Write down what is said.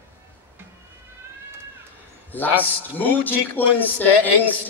Lasst mutig uns der Ängste.